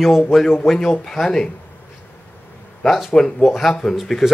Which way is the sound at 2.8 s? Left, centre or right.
Centre.